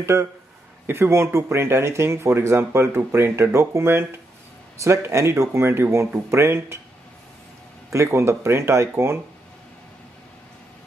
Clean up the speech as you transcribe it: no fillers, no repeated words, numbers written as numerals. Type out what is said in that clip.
If you want to print anything, for example to print a document, select any document you want to print, click on the print icon.